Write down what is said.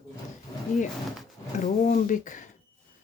І ромбик.